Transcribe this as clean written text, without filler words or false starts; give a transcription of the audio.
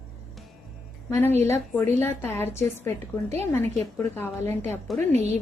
మనం ఇలా పొడిలా తయారు చేసి పెట్టుకుంటే మనకి ఎప్పుడు కావాలంటే అప్పుడు నెయ్యి.